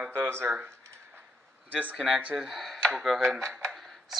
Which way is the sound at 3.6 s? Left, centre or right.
Centre.